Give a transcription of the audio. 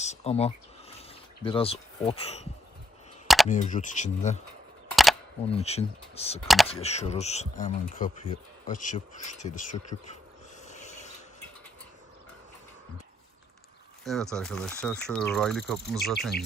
Ama biraz ot mevcut içinde. Onun için sıkıntı yaşıyoruz. Hemen kapıyı açıp şu teli söküp. Evet arkadaşlar, şöyle raylı kapımız zaten.